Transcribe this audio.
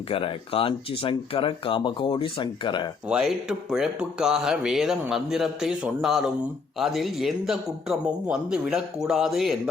சங்கர காஞ்சி சங்கர காமகோடி சங்கர. வயிற்று பிழைப்புக்காக வேத மந்திரத்தை சொன்னாலும் அதில் எந்த குற்றமும் வந்து விடக்கூடாது.